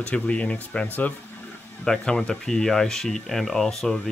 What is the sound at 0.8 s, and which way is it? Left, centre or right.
Speech, left.